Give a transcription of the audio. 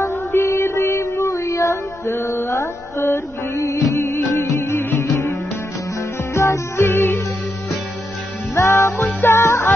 Dirimu yang telah pergi. Kasih, namun tak.